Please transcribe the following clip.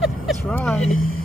That's right.